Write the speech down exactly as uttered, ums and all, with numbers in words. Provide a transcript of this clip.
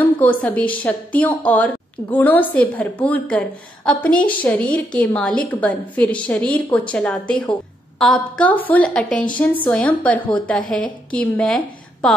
को सभी शक्तियों और गुणों से भरपूर कर अपने शरीर के मालिक बन फिर शरीर को चलाते हो। आपका फुल अटेंशन स्वयं पर होता है कि मैं।